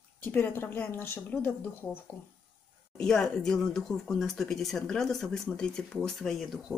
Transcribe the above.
Теперь отправляем наше блюдо в духовку. Я делаю духовку на 150 градусов, вы смотрите по своей духовке.